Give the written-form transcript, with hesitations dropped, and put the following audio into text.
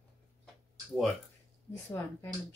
What? This one, kind of.